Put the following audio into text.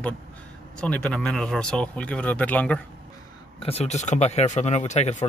But it's only been a minute or so. We'll give it a bit longer. Okay, so we'll just come back here for a minute. We'll take it for a